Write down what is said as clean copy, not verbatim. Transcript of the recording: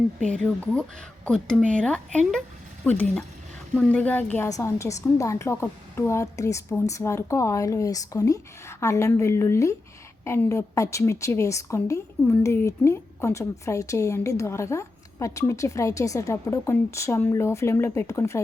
పెరుగు, కొత్తిమీర అండ్ పుదీనా. ముందుగా గ్యాస్ ఆన్ చేసుకుని దాంట్లో ఒక 2 are 3 spoons వరకు ఆయిల్ వేసుకొని అల్లం వెల్లుల్లి అండ్ పచ్చిమిర్చి వేసుకోండి. ముందు వీటిని కొంచెం ఫ్రై చేయండి దోరగా. పచ్చిమిర్చి ఫ్రై చేసేటప్పుడు కొంచెం లో ఫ్లేమ్లో పెట్టుకుని ఫ్రై.